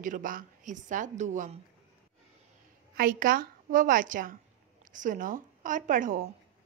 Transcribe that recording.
तजुर्बा हिस्सा दुवम. ऐका व वाचा, सुनो और पढ़ो.